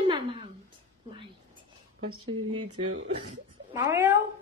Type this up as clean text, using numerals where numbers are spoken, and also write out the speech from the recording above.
My mind. What should he do? Mario?